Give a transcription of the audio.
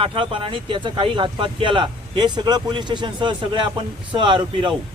आठाळपणाने त्याचा काही घातपात केला, हे सगळं पोलीस स्टेशनसह सगळे आपण सह आरोपी राहू.